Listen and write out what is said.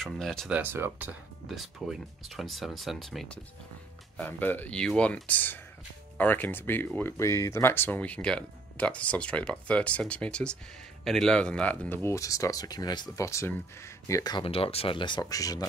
From there to there, so up to this point, it's 27 centimeters. But you want, I reckon the maximum we can get depth of substrate is about 30 centimeters. Any lower than that, then the water starts to accumulate at the bottom. You get carbon dioxide, less oxygen, that